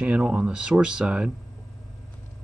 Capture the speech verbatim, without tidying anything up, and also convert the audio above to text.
Channel on the source side.